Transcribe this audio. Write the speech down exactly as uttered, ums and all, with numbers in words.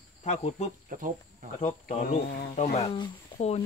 ถ้าขุดปุ๊บ กระทบ กระทบต่อลูกต่อหมาก โคน